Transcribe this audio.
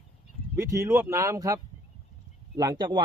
วิธีรวบน้ำครับ หลังจาก